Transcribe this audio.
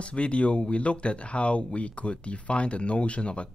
Last video, we looked at how we could define the notion of a